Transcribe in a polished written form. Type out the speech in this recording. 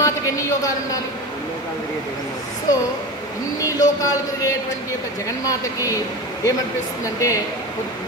మాతకి ఎన్ని యోగాలు ఉండాలి? సో ఇన్ని లోకాలు తిరిగేటువంటి యొక్క జగన్మాతకి ఏమనిపిస్తుందంటే,